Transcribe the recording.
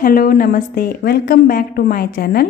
Hello, ನಮಸ್ತೆ, welcome back to my channel.